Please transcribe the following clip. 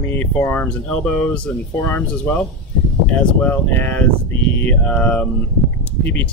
Forearms and elbows and forearms as well, as well as the PBT.